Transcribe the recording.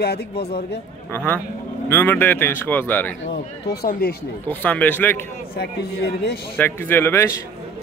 Keldik bozorga. Aha. Nomerni ayting ishqibozlarga. 95lik. 95lik. 855. 855.